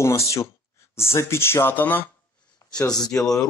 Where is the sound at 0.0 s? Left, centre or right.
Left.